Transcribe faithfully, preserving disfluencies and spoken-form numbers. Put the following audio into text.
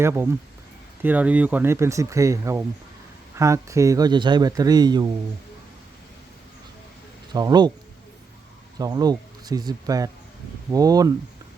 ครับผม ที่เรารีวิวก่อนนี้เป็น สิบเค ครับผม ห้าเค ก็จะใช้แบตเตอรี่อยู่ สอง ลูก สอง ลูก สี่สิบแปด โวลต์